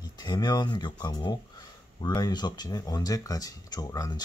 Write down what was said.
이 대면 교과목 온라인 수업 진행 언제까지죠? 라는.